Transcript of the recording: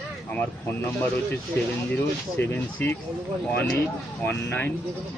আমার phone number হচ্ছে 70761819।